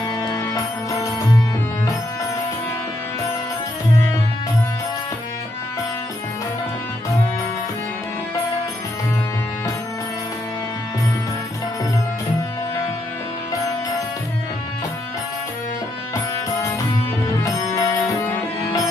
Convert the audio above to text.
(no speech)